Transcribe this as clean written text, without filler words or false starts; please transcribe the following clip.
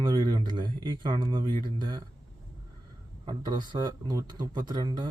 വീട് കണ്ടില്ലേ? ഈ കാണുന്ന വീടിന്റെ അഡ്രസ്സ് 132.